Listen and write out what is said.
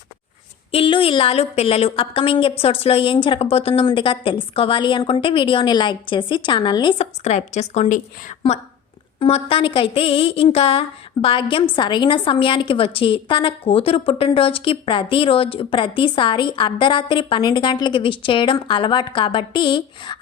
ఇల్లు ఇల్లాలు పిల్లలు అప్కమింగ్ ఎపిసోడ్స్లో ఏం జరగబోతుందో ముందుగా తెలుసుకోవాలి అనుకుంటే వీడియోని లైక్ చేసి ఛానల్ని సబ్స్క్రైబ్ చేసుకోండి. మొత్తానికైతే ఇంకా భాగ్యం సరైన సమయానికి వచ్చి తన కూతురు పుట్టినరోజుకి ప్రతిరోజు ప్రతిసారి అర్ధరాత్రి 12 గంటలకి విష్ చేయడం అలవాటు కాబట్టి.